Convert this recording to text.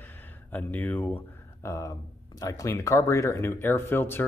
A new, I cleaned the carburetor, a new air filter.